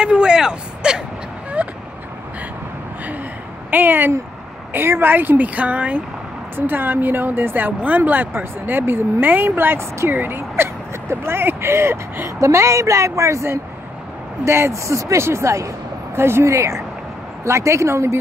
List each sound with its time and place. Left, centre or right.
0.0 s vehicle: centre
1.6 s vehicle: right
3.7 s speech: right
6.5 s speech: right
12.4 s speech: right
16.2 s a woman's voice: right